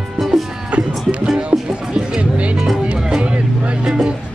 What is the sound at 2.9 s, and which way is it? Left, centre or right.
Vehicle, right.